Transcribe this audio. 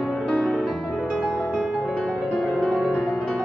(no speech)